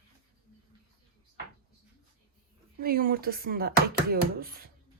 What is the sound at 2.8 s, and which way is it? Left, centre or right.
Speech, right.